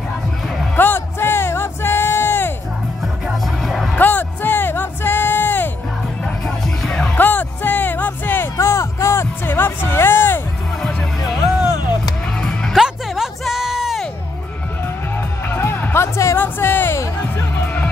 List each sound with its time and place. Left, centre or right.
0.7 s music: left
3.6 s music: centre
3.9 s music: left
6.2 s music: centre
7.2 s music: left
8.5 s music: left
10.8 s music: centre
12.7 s music: centre
15.5 s music: left